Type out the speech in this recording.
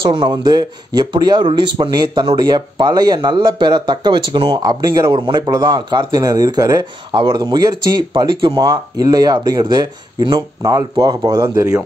வந்து எப்படியாவது ரிலீஸ் பண்ணி தன்னுடைய பழைய நல்ல பேரை தக்க வச்சுக்கணும் அப்படிங்கிற ஒரு முனைப்பில் தான் கார்த்திகேயன் இருக்கார். அவரது முயற்சி பலிக்குமா இல்லையா அப்படிங்கிறது இன்னும் நாள் போக போக தான் தெரியும்.